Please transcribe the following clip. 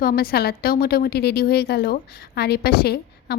তো আমার সালাদটাও মোটামুটি রেডি হয়ে গেল। আর এপাশে।